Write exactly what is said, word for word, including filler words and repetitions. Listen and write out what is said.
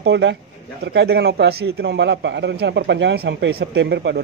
Polda, terkait dengan operasi Tinombala, Pak, ada rencana perpanjangan sampai September, Pak.